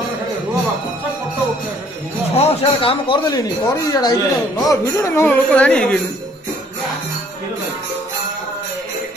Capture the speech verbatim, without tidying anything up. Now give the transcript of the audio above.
ହଁ, ସିଆଡ଼େ କାମ କରିଦେଲିନି, କରି ଇଆଡ଼େ ଆଇଛି ନ ଭିଡ଼ିଓଟା ନ ଲୋକ ଜାଣିବେ କି?